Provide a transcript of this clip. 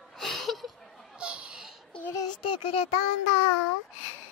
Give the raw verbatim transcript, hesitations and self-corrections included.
許してくれたんだ。